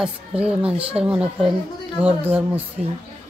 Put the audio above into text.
কাজ করি মানুষের মনে করেন ঘর দুয়ার মুছি।